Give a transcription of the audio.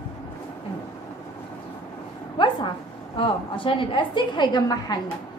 واسعة عشان الاستيك هيجمعها لنا.